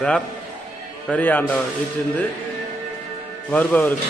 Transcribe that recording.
பெரியாண்டவர் வீட்டிலிருந்து வருபவருக்கு.